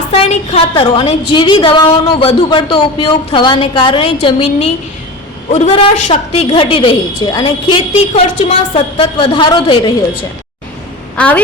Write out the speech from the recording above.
રાસાયણિક ખાતરો અને ઝેરી દવાઓનો વધુ પડતો ઉપયોગ થવાને કારણે જમીનની ઉર્વરા શક્તિ ઘટી રહી છે અને ખેતી ખર્ચમાં સતત વધારો થઈ રહ્યો છે. આવી